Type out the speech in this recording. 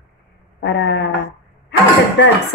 Para dagdag.